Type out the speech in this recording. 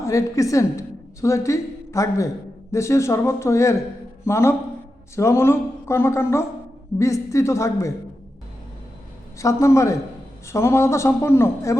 Red crescent society থাকবে। দেশের সর্বত্র এর মানব সেবামূলক কর্মকাণ্ড বিস্তৃত থাকবে। 7 নম্বরে সমমর্যাদা সম্পন্ন এবং